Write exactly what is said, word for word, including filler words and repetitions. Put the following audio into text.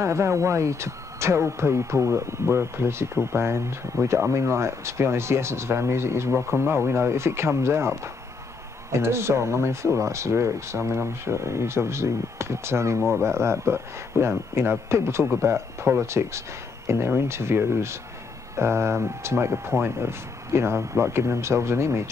Out of our way to tell people that we're a political band. We, I mean, like, to be honest, the essence of our music is rock and roll. You know, if it comes out in a song, I mean, Phil likes the lyrics. I mean, I'm sure he's obviously could tell you more about that, but we don't, you know, people talk about politics in their interviews um, to make a point of, you know, like giving themselves an image.